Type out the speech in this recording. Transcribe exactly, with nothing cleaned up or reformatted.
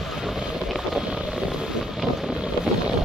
(no speech)